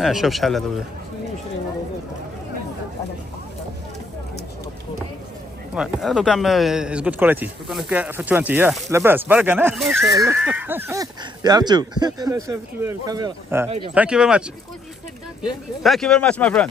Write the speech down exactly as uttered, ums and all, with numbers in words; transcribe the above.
آه شوف شحال هذو. هذو كاع is good quality. For twenty, yeah. لاباس بركة. ما شاء الله. You have to. أنا شافت الكاميرا. Thank you very much. Thank you very much, my friend.